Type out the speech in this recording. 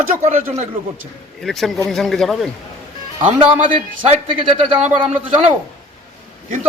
করার জন্য এগুলো করছেন। ইলেকশন কমিশনকে জানাবেন? আমরা আমাদের সাইড থেকে যেটা জানাবার আমরা তো জানাবো, কিন্তু।